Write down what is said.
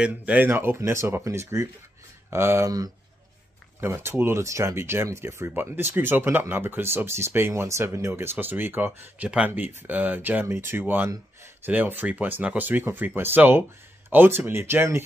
They now open themselves up in this group. They have a tall order to try and beat Germany to get through. But this group's opened up now because obviously Spain won 7-0 against Costa Rica. Japan beat Germany 2-1. So they're on 3 points. Now Costa Rica on 3 points. So ultimately, if Germany